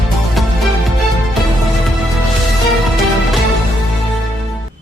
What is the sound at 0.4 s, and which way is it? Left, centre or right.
Music, centre.